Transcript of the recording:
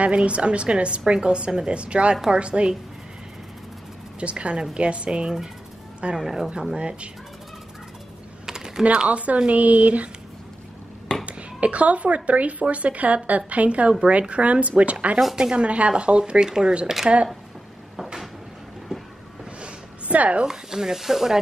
Have any, so I'm just going to sprinkle some of this dried parsley. Just kind of guessing. I don't know how much. And then I also need, it called for 3/4 a cup of panko breadcrumbs, which I don't think I'm going to have a whole 3/4 of a cup. So I'm going to put what I